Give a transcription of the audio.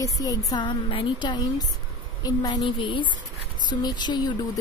UPSC exam many times in many ways. So make sure you do